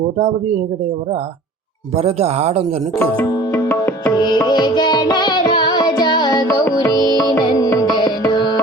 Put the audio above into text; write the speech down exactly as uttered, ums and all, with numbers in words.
ಗೋದಾವರಿ ಹೆಗಡೆಯವರ ಬರೆದ ಹಾಡೊಂದನ್ನು ಕೇಳಿ. ಹೇ ಗಣರಾಜ ಗೌರಿ ನಂದನ.